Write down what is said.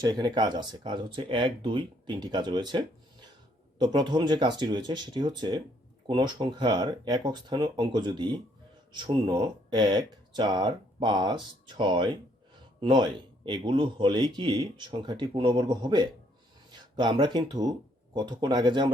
এখানে কাজ আছে, কাজ হচ্ছে 1, 2, 3টি কাজ রয়েছে। তো প্রথম যে কাজটি রয়েছে সেটি হচ্ছে কোনো সংখ্যার একক স্থানীয় অঙ্ক যদি 0, 1, 4, 5, 6, 9 এগুলো হলেই কি সংখ্যাটি পূর্ণবর্গ হবে? তো আমরা কিন্তু কতক্ষণ আগে যে আমরা